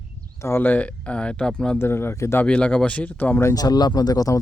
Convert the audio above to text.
তাহলে এটা আপনাদের আর কি দাবি এলাকাবাসীর। তো আমরা ইনশাল্লাহ আপনাদের কথা।